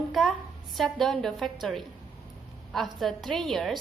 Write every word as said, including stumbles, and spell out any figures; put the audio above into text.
Shut down the factory. After three years,